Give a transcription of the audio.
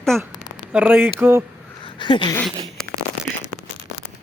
Aray ko.